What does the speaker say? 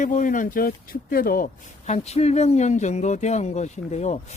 보이는 저 축대도 한 700년 정도 된 것인데요.